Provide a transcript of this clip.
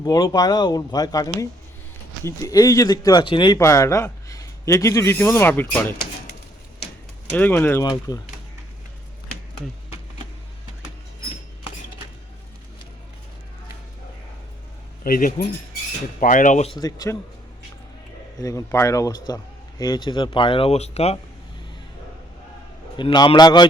বড় পায়রা, ওর ভয় কাটেনি। কিন্তু এই যে দেখতে পাচ্ছেন এই পায়রাটা, এ কিন্তু রীতিমতো মারপিট করে। এ দেখবেন, মারপিট করে। এই দেখুন এর পায়ের অবস্থা দেখছেন, এই দেখুন পায়ের অবস্থা, এই হচ্ছে তার পায়ের অবস্থা। এর নাম রাখা।